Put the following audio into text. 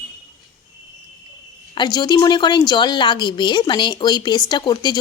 আর যদি মনে করেন জল লাগবে, মানে ওই পেস্টটা করতে।